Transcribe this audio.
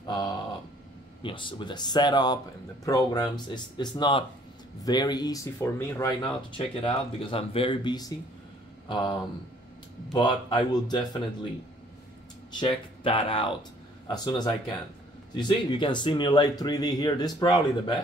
You know, with the setup and the programs. It's not very easy for me right now to check it out because I'm very busy. But I will definitely check that out as soon as I can. You see, you can simulate 3D here. This is probably the best.